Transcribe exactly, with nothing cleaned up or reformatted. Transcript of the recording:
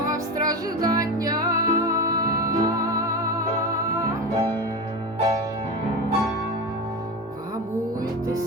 В стражданнях. Вгамуйтесь.